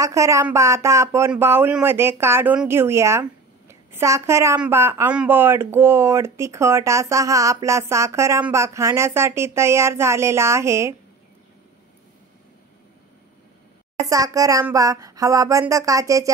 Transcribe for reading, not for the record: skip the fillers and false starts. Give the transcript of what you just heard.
साखर आंबा आता आपण बाउलमध्ये काढून घेऊया. साखर आंबा आंबट, गोड, तिखट असा हा आपला साखर आंबा खाण्यासाठी तयार झालेला आहे. साखर आंबा हवाबंद काचेच्या.